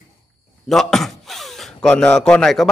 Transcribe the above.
Đó. Còn con này các bác.